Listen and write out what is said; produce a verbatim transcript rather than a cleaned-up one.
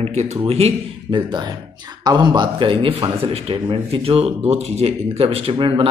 के थ्रू ही मिलता है। अब हम बात करेंगे फाइनेंशियल स्टेटमेंट की, जो दो चीज़ें इनकम स्टेटमेंट बना।